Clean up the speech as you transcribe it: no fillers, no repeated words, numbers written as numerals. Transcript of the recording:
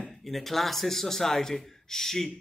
In a classist society, she